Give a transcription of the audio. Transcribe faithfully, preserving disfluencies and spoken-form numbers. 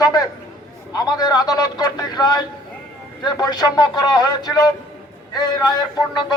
আমাদের আদালত কর্তৃক রায় যে বৈষম্য করা হয়েছিল, এই রায়ের পূর্ণাঙ্গ।